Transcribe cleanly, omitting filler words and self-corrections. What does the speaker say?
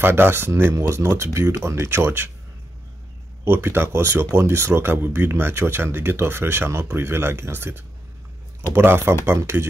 Father's name was not built on the church. O Peter ka ọ sị, "Upon this rock I will build my church, and the gate of hell shall not prevail against it." Ọ bụrụ afa mpa m ka eji.